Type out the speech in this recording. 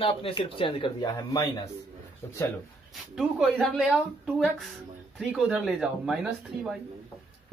आपने सिर्फ चेंज कर दिया है माइनस। तो चलो 2 को इधर ले आओ 2x, 3 को उधर ले जाओ -3y।